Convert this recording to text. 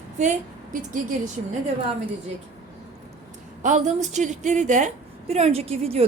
Ve bitki gelişimine devam edecek. Aldığımız çelikleri de bir önceki videoda